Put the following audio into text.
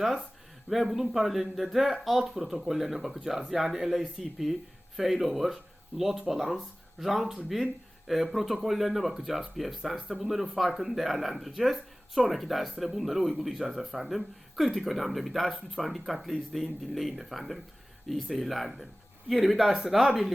Ve bunun paralelinde de alt protokollerine bakacağız. Yani LACP, Failover, Load Balance, Round Robin protokollerine bakacağız pfSense'te. Bunların farkını değerlendireceğiz. Sonraki derslere bunları uygulayacağız efendim. Kritik önemli bir ders. Lütfen dikkatle izleyin, dinleyin efendim. İyi seyirler dilerim. Yeni bir derste daha birlikte.